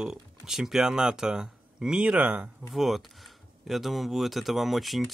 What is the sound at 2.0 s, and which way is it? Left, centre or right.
Speech, centre.